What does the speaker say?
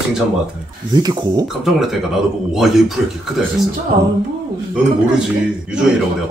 칭찬받아. 왜 이렇게 커? 깜짝 놀랐다니까. 나도 보고 와, 얘 불 이렇게 크다 이랬어. 진짜? 너는 모르지. 유전이라고 내가.